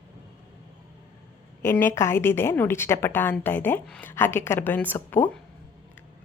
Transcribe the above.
ಎಣ್ಣೆ ಕಾಯ್ದಿದೆ ನೋಡಿ, ಚಿಟಪಟ ಅಂತ ಇದೆ. ಹಾಗೆ ಕರ್ಬೇವಿನ ಸೊಪ್ಪು.